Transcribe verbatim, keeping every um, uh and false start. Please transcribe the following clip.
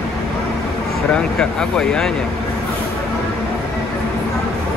Franca a Goiânia.